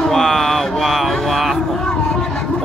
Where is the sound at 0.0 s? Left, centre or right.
Centre.